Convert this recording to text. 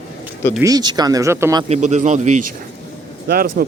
То двічка, невже томатний буде знов двічка? Зараз ми